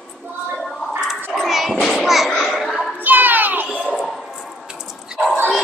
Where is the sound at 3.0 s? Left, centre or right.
Right.